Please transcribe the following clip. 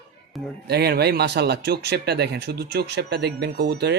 দেখেন ভাই মাশাআল্লাহ, চোখ শেপটা দেখেন, শুধু চোখ শেপটা দেখবেন কবুতরের।